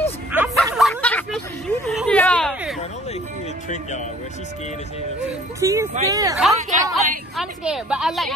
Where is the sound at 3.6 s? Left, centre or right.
Left.